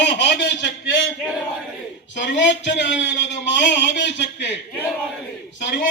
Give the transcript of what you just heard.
ಆದೇಶಕ್ಕೆ, ಸರ್ವೋಚ್ಚ ನ್ಯಾಯಾಲಯದ ಮಹಾ ಆದೇಶಕ್ಕೆ.